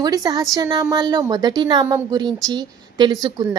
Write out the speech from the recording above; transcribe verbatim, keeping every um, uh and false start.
శివుడి సహస్రనామాల్లో మొదటి నామం గురించి తెలుసుకుందాం.